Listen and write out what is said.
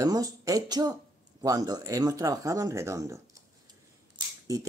Hemos hecho cuando hemos trabajado en redondo. Y